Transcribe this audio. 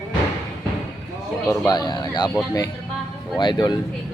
Motor ba niya, nag-abot mi. So idol.